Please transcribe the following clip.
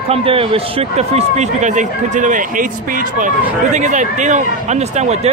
Come there and restrict the free speech because they consider it hate speech. But the thing is that they don't understand what they're